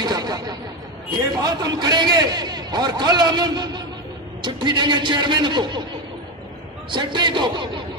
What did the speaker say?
जाता। ये बात हम करेंगे और कल हम चिट्ठी देंगे चेयरमैन को, सेक्रेटरी को।